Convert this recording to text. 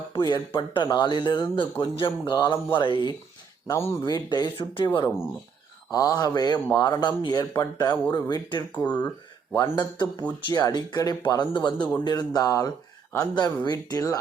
ஏற்பட்ட நாளிலிருந்து கொஞ்சம் காலம் வரை நம் வீட்டை சுற்றி வரும். ஆகவே மரணம் ஏற்பட்ட ஒரு வீட்டிற்குள் வண்ணத்து பூச்சி அடிக்கடி பறந்து வந்து கொண்டிருந்தால் அந்த வீட்டில்